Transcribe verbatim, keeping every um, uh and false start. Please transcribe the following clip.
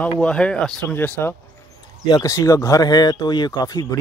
हुआ है आश्रम जैसा या किसी का घर है, तो ये काफ़ी बड़ी।